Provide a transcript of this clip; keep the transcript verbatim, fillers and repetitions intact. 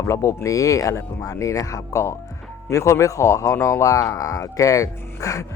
ระบบนี้อะไรประมาณนี้นะครับ ก็ มีคนไปขอเขาเนาะว่าแก้